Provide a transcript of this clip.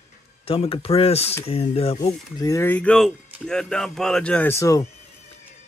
Atomic Press, and oh, see, there you go. Yeah, don't apologize. So.